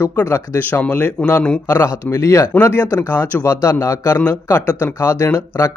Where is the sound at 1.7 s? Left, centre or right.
Left.